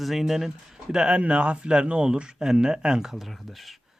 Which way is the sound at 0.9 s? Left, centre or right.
Centre.